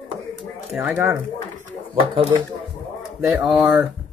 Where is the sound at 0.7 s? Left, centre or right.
Centre.